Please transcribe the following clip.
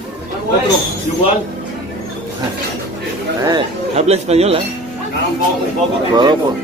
Otro, igual. Habla español, ah? Un poco, un poco. Poco.